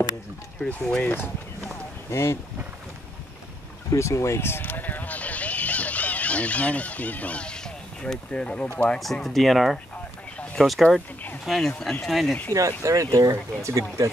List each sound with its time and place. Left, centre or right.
0.7 s speech: centre
2.0 s speech: left
3.9 s speech: left; by 9.0 s centre
9.0 s speech: centre
12.5 s speech: right